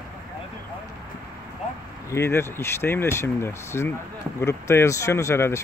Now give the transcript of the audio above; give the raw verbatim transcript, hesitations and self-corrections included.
İyidir. İşteyim de şimdi. Sizin grupta yazışıyorsunuz herhalde.